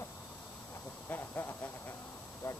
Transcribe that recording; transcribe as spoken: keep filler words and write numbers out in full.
That